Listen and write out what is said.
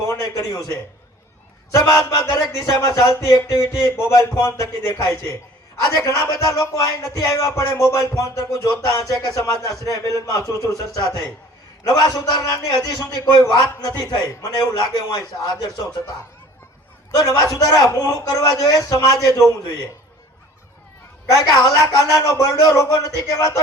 ફોને કર્યું છે. સમાજમાં દરેક દિશામાં ચાલતી activity mobile phone થકી દેખાય છે. આજે ઘણા બધા લોકો અહીં નથી આવ્યા, પણ એ મોબાઈલ ફોન થકી જોતા હશે કે સમાજના સ્નેહ મિલનમાં શું શું ચર્ચા થઈ. નવા સુધારણાની હજી સુધી કોઈ વાત નથી થઈ, મને એવું લાગે હું અહીં હાજર છું છતાં. તો નવા સુધારા હું હું કરવા જોઈએ, સમાજે જોવું જોઈએ, કારણ કે આલા કાનાનો બરડો રોગો નથી કહેવાતો.